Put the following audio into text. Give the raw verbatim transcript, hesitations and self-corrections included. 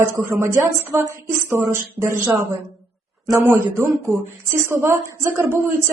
Батько громадянства і сторож держави. На мою думку, ці слова закарбовуються.